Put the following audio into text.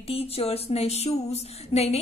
T shirts, नए shoes, नई नई।